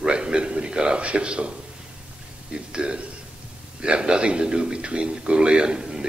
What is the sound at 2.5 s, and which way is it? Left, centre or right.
A man's voice, right.